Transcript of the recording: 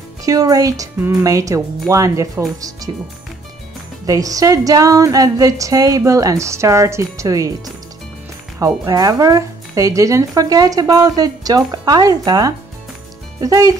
Curate made a wonderful stew. They sat down at the table and started to eat it. However, they didn't forget about the dog either. They